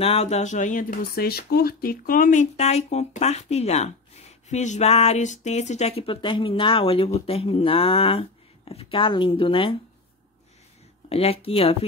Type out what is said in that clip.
Dar joinha de vocês, curtir, comentar e compartilhar. Fiz vários, tem esses daqui pra eu terminar, olha, eu vou terminar. Vai ficar lindo, né? Olha aqui, ó.